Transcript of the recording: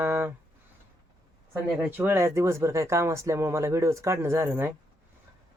संध्याकाळची वेळ आहे, दिवसभर काही काम असल्यामुळे मला व्हिडिओज काढणं झालं नाही.